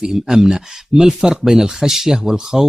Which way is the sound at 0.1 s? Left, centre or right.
Centre.